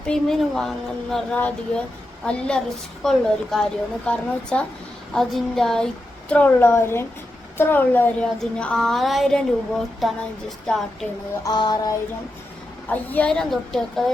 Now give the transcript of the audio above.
മീൻ വാങ്ങുന്ന പറഞ്ഞാൽ അധികം നല്ല റിസ്ക് ഉള്ള ഒരു കാര്യമാണ്. കാരണം വെച്ചാൽ അതിന്റെ ഇത്ര ഉള്ളവരും അതിന് 6000 രൂപ തൊട്ടാണ് അതിന് സ്റ്റാർട്ട് ചെയ്യുന്നത്. 6000 5000 തൊട്ടൊക്കെ.